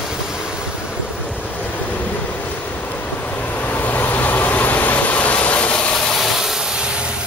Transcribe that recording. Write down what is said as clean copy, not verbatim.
(no speech)